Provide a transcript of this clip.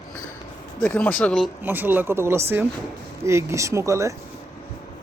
দেখেন মাশাআল্লাহ কতগুলো সিম এই গ্রীষ্মকালে।